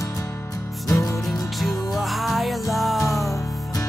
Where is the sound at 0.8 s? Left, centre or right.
Left.